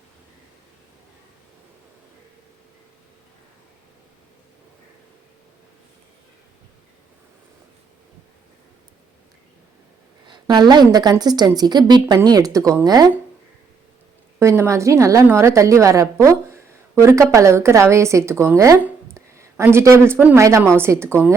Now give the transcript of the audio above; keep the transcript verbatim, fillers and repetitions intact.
நல்லா இந்த கன்சிஸ்டன்சிக்கு பீட் பண்ணி எடுத்துக்கோங்க. இப்போ இந்த மாதிரி நல்லா நுர தள்ளி வரப்போ ஒரு கப் அளவுக்கு ரவையை சேர்த்துக்கோங்க. அஞ்சு டேபிள் ஸ்பூன் மைதா மாவு சேர்த்துக்கோங்க.